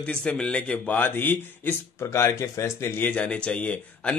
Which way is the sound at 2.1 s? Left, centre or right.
Left.